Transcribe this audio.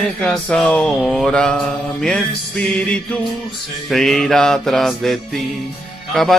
Dejas ahora, mi espíritu se irá tras de ti.